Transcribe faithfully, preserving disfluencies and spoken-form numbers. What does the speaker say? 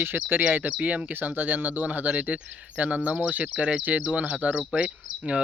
शेतकरी आहेत P M किसानचा ज्यांना दोन हजार येते त्यांना नमो शेतकऱ्याचे दोन हजार रुपये.